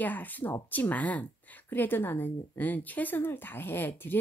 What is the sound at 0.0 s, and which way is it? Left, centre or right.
Speech, left.